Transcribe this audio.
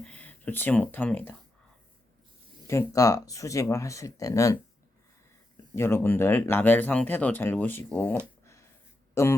좋지 못합니다. 그러니까 수집을 하실 때는 여러분들 라벨 상태도 잘 보시고.